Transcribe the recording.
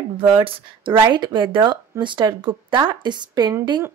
Words, write whether Mr. Gupta is spending